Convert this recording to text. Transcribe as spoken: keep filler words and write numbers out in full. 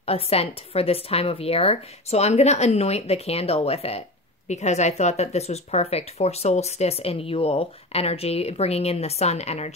a scent for this time of year. So I'm gonna anoint the candle with it because I thought that this was perfect for solstice and Yule energy, bringing in the sun energy.